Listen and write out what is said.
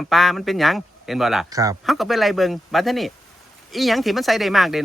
ำปลามันเป็นหยังเห็นบ่ล่ะ ครับ เฮาก็ไปไล่เบิ่งบัดเทื่อนี้อีหยังที่มันใส่ได้มากได้